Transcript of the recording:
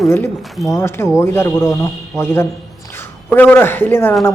ಎಲ್ಲಿ ಮೋಸ್ಟ್ಲಿ ಹೋಗಿದ್ದಾರೆ ಗುರು, ಅವನು ಹೋಗಿದ್ದಾನೆ. ಓಕೆ ಗುರು, ಇಲ್ಲಿಂದ ನನ್ನ.